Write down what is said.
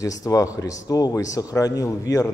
Рождества Христова и сохранил верно.